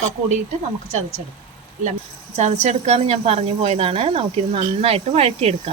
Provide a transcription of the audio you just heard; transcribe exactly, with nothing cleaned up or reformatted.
കൂടിയിട്ട് നമുക്ക് ചതച്ചെടുക്കാം. അല്ല, ചതച്ചെടുക്കാമെന്ന് ഞാൻ പറഞ്ഞു പോയതാണ്. നമുക്കിത് നന്നായിട്ട് വഴറ്റിയെടുക്കാം.